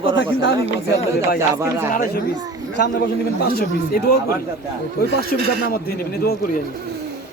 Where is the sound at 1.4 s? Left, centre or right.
Centre.